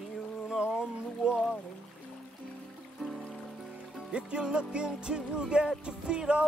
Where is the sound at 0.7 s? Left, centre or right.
Centre.